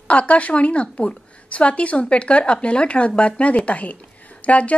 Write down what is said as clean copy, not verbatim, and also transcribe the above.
आकाशवाणी नागपूर. स्वाती सोनपेठकर आपल्याला ठळक बातम्या देत आहे. राज्यात.